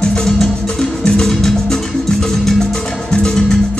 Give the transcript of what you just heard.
(no speech)